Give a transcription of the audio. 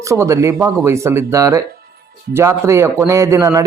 ಉತ್ಸವದಲ್ಲಿ ಭಾಗವಹಿಸಲಿದ್ದಾರೆ. ಜಾತ್ರೆಯ ಕೊನೆಯ ದಿನ.